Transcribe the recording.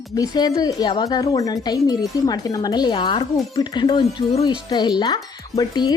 ಬಿಸೇದು ಯಾವಾಗಾದ್ರೂ ಒಂದೊಂದು ಟೈಮ್ ಈ ರೀತಿ ಮಾಡ್ತೀನಿ. ನಮ್ಮ ಮನೇಲಿ ಯಾರಿಗೂ ಉಪ್ಪಿಟ್ಟು ಕಂಡ್ರೆ ಒಂಚೂರು ಇಷ್ಟ ಇಲ್ಲ. ಬಟ್ ಈ